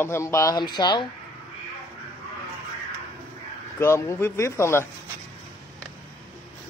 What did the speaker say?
23, 26. Cơm cũng vip vip không nè.